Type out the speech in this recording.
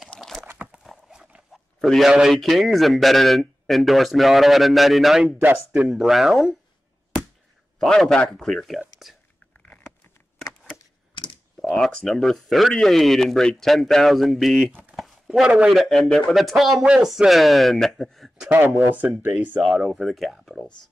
For the LA Kings, embedded endorsement auto at a 99, Dustin Brown. Final pack of Clear Cut. Box number 38 in break 10,000B. What a way to end it with a Tom Wilson. Tom Wilson base auto for the Capitals.